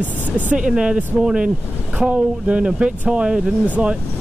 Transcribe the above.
Sitting there this morning, cold and a bit tired, and it's like,